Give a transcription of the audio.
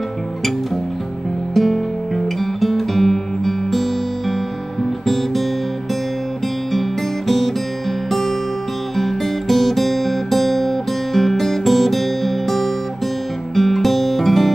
(no speech)